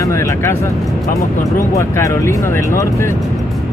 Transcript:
De la casa, vamos con rumbo a Carolina del Norte.